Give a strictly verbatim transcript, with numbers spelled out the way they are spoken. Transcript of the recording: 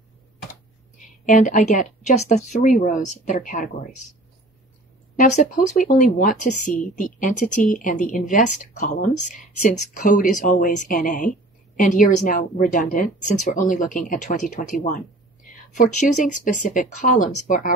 And I get just the three rows that are categories. Now suppose we only want to see the entity and the invest columns, since code is always N A, and year is now redundant since we're only looking at twenty twenty-one. For choosing specific columns for our